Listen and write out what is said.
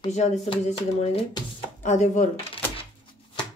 Regina de săbii, 10 de monede. Adevărul.